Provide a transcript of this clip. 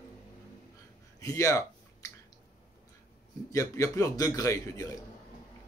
Il y a plusieurs degrés, je dirais.